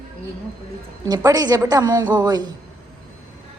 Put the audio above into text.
એ નો પડી જાય. ને પડી જાય બેટા, મોંઘો હોય.